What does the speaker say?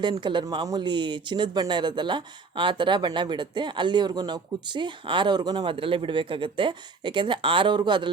Colour, ಮಾಮೂಲಿ ಚಿನ್ನದ ಬಣ್ಣ ಇರೋದಲ್ಲ, ಆ ಥರ ಬಣ್ಣ ಬಿಡುತ್ತೆ. ಅಲ್ಲಿವರೆಗೂ ನಾವು ಕುದಿಸಿ ಆರೋವರೆಗೂ ನಾವು ಅದರಲ್ಲೇ ಬಿಡಬೇಕಾಗತ್ತೆ. ಏಕೆಂದರೆ ಆರೋವರೆಗೂ ಅದರಲ್ಲೇ.